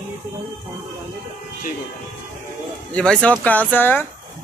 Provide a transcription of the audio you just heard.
ठीक है। ये भाई साहब आप कहाँ से आया?